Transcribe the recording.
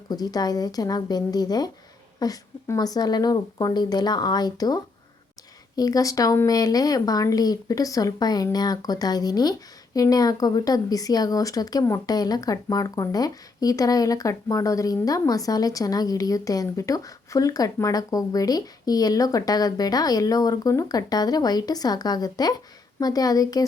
ಕುದೀತಾ ಇದೆ, ಚೆನ್ನಾಗಿ ಬೆಂದಿದೆ. ಅಷ್ಟು ಮಸಾಲೆನೂ ರುಬ್ಕೊಂಡಿದ್ದೆಲ್ಲ ಆಯಿತು. ಈಗ ಸ್ಟವ್ ಮೇಲೆ ಬಾಣಲಿ ಇಟ್ಬಿಟ್ಟು ಸ್ವಲ್ಪ ಎಣ್ಣೆ ಹಾಕ್ಕೋತಾ ಇದ್ದೀನಿ. ಎಣ್ಣೆ ಹಾಕ್ಕೊಬಿಟ್ಟು ಅದು ಬಿಸಿ ಆಗೋ ಅಷ್ಟೊತ್ತಿಗೆ ಮೊಟ್ಟೆ ಎಲ್ಲ ಕಟ್ ಮಾಡಿಕೊಂಡೆ. ಈ ಥರ ಎಲ್ಲ ಕಟ್ ಮಾಡೋದ್ರಿಂದ ಮಸಾಲೆ ಚೆನ್ನಾಗಿ ಹಿಡಿಯುತ್ತೆ ಅಂದ್ಬಿಟ್ಟು ಫುಲ್ ಕಟ್ ಮಾಡೋಕ್ಕೆ ಹೋಗಬೇಡಿ. ಈ ಎಲ್ಲೋ ಕಟ್ಟಾಗೋದು ಬೇಡ, ಎಲ್ಲೋವರೆಗೂ ಕಟ್ಟಾದರೆ ವೈಟು ಸಾಕಾಗುತ್ತೆ. ಮತ್ತು ಅದಕ್ಕೆ.